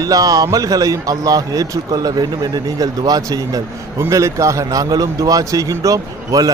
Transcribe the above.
எல்லா அமல்களையும் அல்லாஹ் ஏற்றுக்கொள்ள வேண்டும் என்று நீங்கள் துவா செய்யுங்கள். உங்களுக்காக நாங்களும் துவா செய்கின்றோம்.